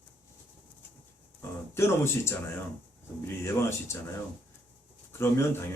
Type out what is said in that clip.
뛰어넘을 수 있잖아요. 그래서 미리 예방할 수 있잖아요. 그러면 당연히.